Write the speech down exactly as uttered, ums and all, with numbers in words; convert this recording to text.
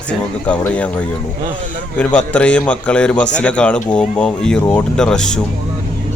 Maximum cover ചെയ്യാൻ കഴിയുള്ളൂ. പിന്നെ ഇപ്പോൾ അത്രയും മക്കളെ ഒരു ബസ്സിലൊക്കെ ആൾ പോകുമ്പോൾ ഈ റോഡിന്റെ റഷും.